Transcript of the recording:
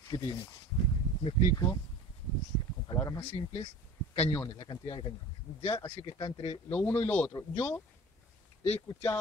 Que tiene. Me explico con palabras más simples, cañones, la cantidad de cañones. Ya, así que está entre lo uno y lo otro. Yo he escuchado.